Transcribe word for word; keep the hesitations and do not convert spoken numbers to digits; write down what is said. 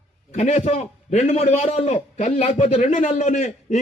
కనీసం రెండు మూడు వారాల్లో కళ్ళు లేకపోతే రెండు నెలల్లోనే ఈ.